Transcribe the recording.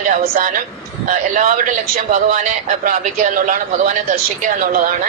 അവസാനം എല്ലാവരുടെ ലക്ഷ്യം ഭഗവാനെ പ്രാപിക്കുക എന്നുള്ളതാണ്, ഭഗവാനെ ദർശിക്കുക എന്നുള്ളതാണ്.